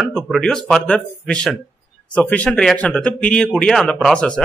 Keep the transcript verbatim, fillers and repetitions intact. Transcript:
To produce further fission. So fission ரியாக்ஷன்றது பிரியக்கூடிய அந்த process.